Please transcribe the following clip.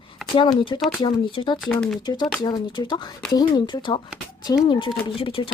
지연 언니 출처, 지연 언니 출처, 지연 언니 출처, 지연 언니 출처, 제희님 출처, 제희님 출처, 민슈비 출처.